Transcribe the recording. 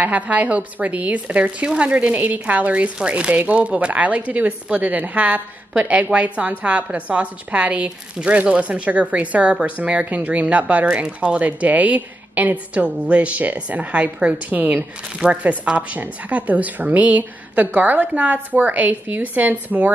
I have high hopes for these. They're 280 calories for a bagel, but what I like to do is split it in half, put egg whites on top, put a sausage patty, drizzle with some sugar-free syrup or some American Dream nut butter, and call it a day. And it's delicious and a high protein breakfast option. So I got those for me. The garlic knots were a few cents more.